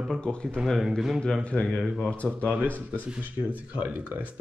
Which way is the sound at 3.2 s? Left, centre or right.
Right.